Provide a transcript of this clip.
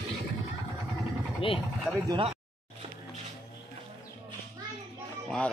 Eh, Kabidyo na. Mga.